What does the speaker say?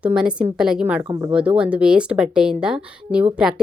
ತುಂಬಾ ಸಿಂಪಲಾಗಿ ಮಾಡ್ಕೊಂಡ್ಬಿಡ್ಬೋದು. ಒಂದು ವೇಸ್ಟ್ ಬಟ್ಟೆಯಿಂದ ನೀವು ಪ್ರಾಕ್ಟೀಸ್.